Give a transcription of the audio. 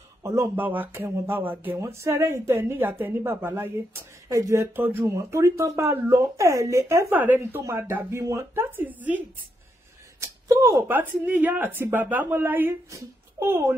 Ọlọ́run bá wa kẹ́ wọn, bá wa gẹ̀ wọ́n. Sẹ́rẹ́yìn tẹ́ níyà, tẹ́ ní bàbá láyé, ẹ jọ̀ọ́, ẹ tọ́jú wọn, torí tán bá lọ, ẹ lè ever rẹ́ni tó máa dàbí wọn. That is it. Tó o bá ti níyà àti bàbá mọ́ láyé, o.